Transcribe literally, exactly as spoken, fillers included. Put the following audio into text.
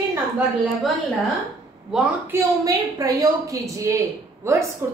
Number லெவன்ல வாக்கியோமே பிரயோக் கீஜியே words.